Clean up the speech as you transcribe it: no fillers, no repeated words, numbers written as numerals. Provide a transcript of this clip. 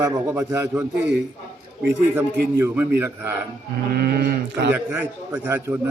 บอกว่าประชาชนที่ มีที่ทำกินอยู่ไม่มีหลักฐาน ก็อยากให้ประชาชน